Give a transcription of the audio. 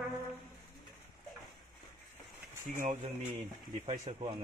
सिगाङाव जोंनि दिफाइसाखौ आङो।